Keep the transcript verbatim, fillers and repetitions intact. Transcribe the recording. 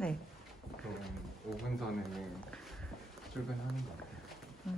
네. 그럼 오 분 전에 출근하는 것 같아요.